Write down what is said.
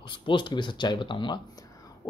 उस पोस्ट की भी सच्चाई बताऊंगा।